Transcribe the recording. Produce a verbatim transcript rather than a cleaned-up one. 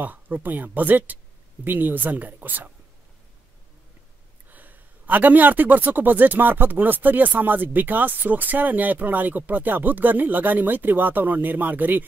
रुपैयाँ बजेट विनियोजन गरेको छ। आगामी आर्थिक वर्षको बजेट मार्फत गुणस्तरीय सामाजिक विकास, सुरक्षा र न्याय प्रणालीको प्रत्याभूत गर्ने लगानी मैत्री वातावरण निर्माण गरी।